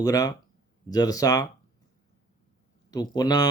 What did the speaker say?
ડોગરા, જરસા. તો કોના?